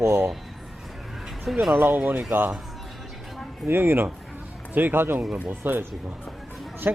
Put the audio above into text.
충전하려고 보니까 근데 여기는 저희 가져온 걸 못 써요, 지금.